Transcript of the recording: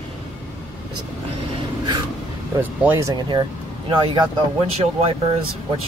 It was blazing in here. You know, you got the windshield wipers, which